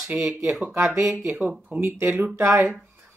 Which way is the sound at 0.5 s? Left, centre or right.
Centre.